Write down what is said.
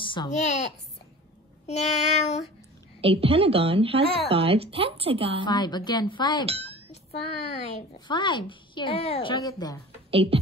Yes. Now. A pentagon has five. Pentagon. Five. Again, five. Five. Five. Here, drag it there. A.